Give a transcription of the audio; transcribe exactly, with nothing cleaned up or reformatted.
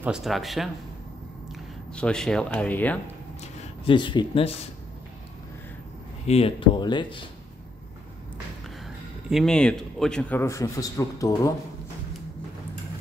Infrastructure, social area. This fitness, here toilets. Имеет очень хорошую инфраструктуру.